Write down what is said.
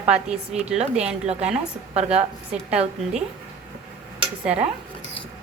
చపాతీస్ వీటిలో దేంట్లోకైనా సూపర్గా సెట్ అవుతుంది. చూసారా?